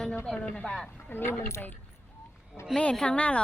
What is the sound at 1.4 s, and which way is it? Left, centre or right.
Speech, left.